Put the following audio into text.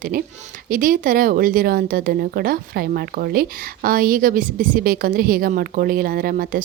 ಇದೇ ಥರ ಉಳಿದಿರೋ ಅಂಥದ್ದನ್ನು ಕೂಡ ಫ್ರೈ ಮಾಡ್ಕೊಳ್ಳಿ. ಈಗ ಬಿಸಿ ಬಿಸಿ ಬೇಕಂದರೆ ಹೇಗೆ ಮಾಡ್ಕೊಳ್ಳಿ, ಇಲ್ಲಾಂದರೆ ಮತ್ತೆ.